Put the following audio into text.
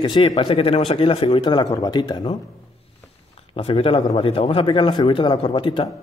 Que sí, parece que tenemos aquí la figurita de la corbatita, ¿no? La figurita de la corbatita. Vamos a aplicar la figurita de la corbatita.